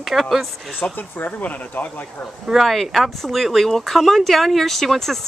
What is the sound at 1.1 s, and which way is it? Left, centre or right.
Speech, left.